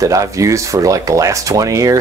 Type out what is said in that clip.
that I've used for like the last 20 years.